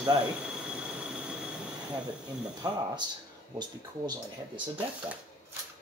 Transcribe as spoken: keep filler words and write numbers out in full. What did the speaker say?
Today, have it in the past was because I had this adapter.